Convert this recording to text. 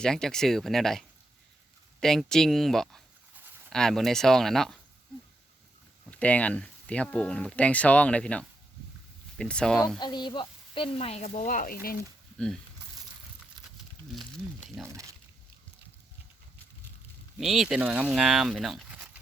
จักชื่อเพิ่นแนวใด แตงจริงบ่ อ่านเบิ่งในซองน่ะเนาะ บักแตงอันที่เฮาปลูกนี่ บักแตงซองเด้อพี่น้อง เป็นซอง ดกอีหลีบ่ เป็นใหม่ก็บ่เว้าอีกเด้นี่ พี่น้องเอ้ย มีแต่หน่วยงามๆ พี่น้อง